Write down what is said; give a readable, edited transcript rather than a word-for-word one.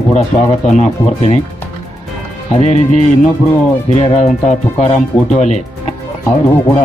ಕೂಡ ಸ್ವಾಗತವನ್ನು ಕೋರ್ತೀನಿ. ಅದೇ ರೀತಿ ಇನ್ನೊಬ್ಬರು ಹಿರಿಯರಾದಂಥ ತುಕಾರಾಮ್ ಕೋಟೆವಾಲೆ ಅವ್ರಿಗೂ ಕೂಡ.